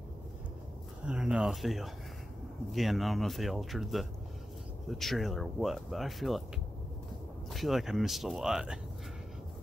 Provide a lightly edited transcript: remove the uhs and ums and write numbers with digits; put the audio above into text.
I don't know if they, again, I don't know if they altered the trailer or what, but I feel like I missed a lot.